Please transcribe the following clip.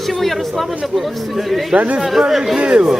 Чому Ярослава не було в суді? Та несправедливо.